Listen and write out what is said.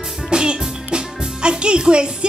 伊啊，记过。